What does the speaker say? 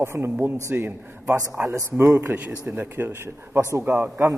Offenem Mund sehen, was alles möglich ist in der Kirche, was sogar ganz